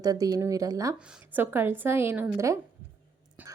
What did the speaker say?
ಏನೂ ಇರಲ್ಲ. ಸೊ ಕಳಸ ಏನಂದರೆ.